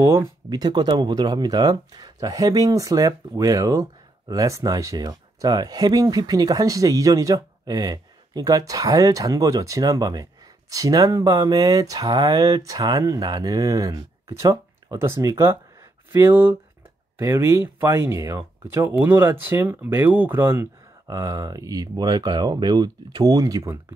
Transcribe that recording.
밑에 것도 한번 보도록 합니다. 자, having slept well last night이에요. 자, having pp니까 한 시제 이전이죠? 예. 그러니까 잘 잔 거죠. 지난밤에. 지난밤에 잘 잔 나는, 그쵸? 어떻습니까? Feel very fine이에요. 그쵸? 오늘 아침 매우 그런, 이, 뭐랄까요? 매우 좋은 기분.